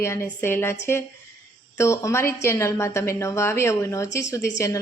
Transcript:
અને સહેલા છે. તો અમારી ચેનલમાં તમે નવા આવ્યા હોય ને હજી સુધી ચેનલ